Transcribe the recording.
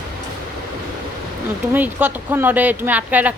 তুমি কতক্ষণ ওরে তুমি আটকায় রাখ।